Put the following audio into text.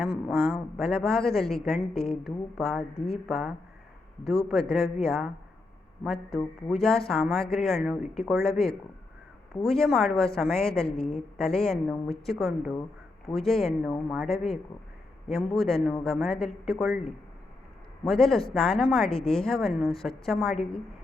ನಮ್ಮ ಬಲಭಾಗದಲ್ಲಿ ಗಂಟೆ, ಧೂಪ, ದೀಪ, ಧೂಪದ್ರವ್ಯ ಮತ್ತು ಪೂಜಾ ಸಾಮಗ್ರಿಗಳನ್ನು ಇಟ್ಟುಕೊಳ್ಳಬೇಕು. ಪೂಜೆ ಮಾಡುವ ಸಮಯದಲ್ಲಿ ತಲೆಯನ್ನು ಮುಚ್ಚಿಕೊಂಡು ಪೂಜೆಯನ್ನು ಮಾಡಬೇಕು ಎಂಬುದನ್ನು ಗಮನದಲ್ಲಿಟ್ಟುಕೊಳ್ಳಿ. ಮೊದಲು ಸ್ನಾನ ಮಾಡಿ ದೇಹವನ್ನು ಸ್ವಚ್ಛ ಮಾಡಿ.